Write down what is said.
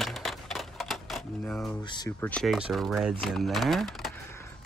No Super Chaser Reds in there.